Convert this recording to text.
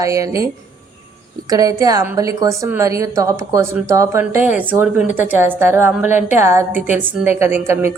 రాయాలి. ఇక్కడైతే అంబలి కోసం మరియు తోప కోసం. తోప అంటే సోడిపిండితో చేస్తారు, అంబలి అంటే ఆర్ది తెలిసిందే కదా ఇంకా మీకు.